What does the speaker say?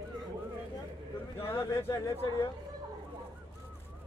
Left side, left side here.